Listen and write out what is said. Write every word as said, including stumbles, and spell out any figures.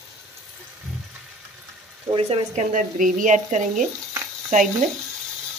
थोड़े से हम इसके अंदर ग्रेवी ऐड करेंगे साइड में।